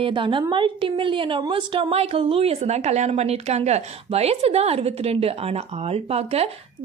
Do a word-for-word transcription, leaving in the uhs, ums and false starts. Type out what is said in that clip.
வயதான multi millionaire mister Michael Lewis தான் கல்யாணம் பண்ணியிருக்காங்க. வயசு தான் அறுபத்தி ரெண்டு, ஆனால் ஆள் பார்க்க.